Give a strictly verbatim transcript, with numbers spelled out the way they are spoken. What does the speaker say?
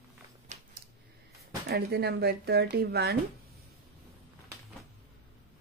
அடுத்து number thirty one.